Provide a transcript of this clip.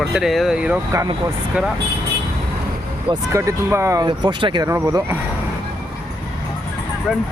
Birthday ಇರೋ ಕಾರಣಕ್ಕೋಸ್ಕರ ಹೊಸಕೋಟೆ ತುಂಬ ಪೋಸ್ಟರ್ ಹಾಕಿದ್ದಾರೆ, ನೋಡ್ಬೋದು. ಫ್ರಂಟ್.